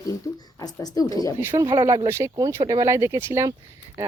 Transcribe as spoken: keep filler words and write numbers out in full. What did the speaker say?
কিন্তু আস্তে আস্তে উঠে যাব। ভীষণ ভালো লাগলো। সেই কোন ছোটোবেলায় দেখেছিলাম।